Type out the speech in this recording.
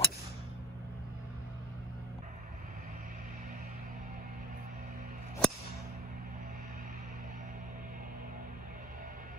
(no speech)